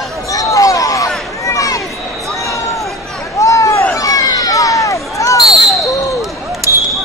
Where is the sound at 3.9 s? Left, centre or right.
Left.